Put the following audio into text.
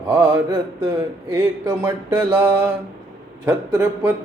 Bharat एकमटला. Chhatrapati.